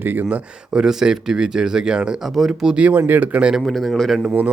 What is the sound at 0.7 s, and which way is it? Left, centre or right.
Speech, centre.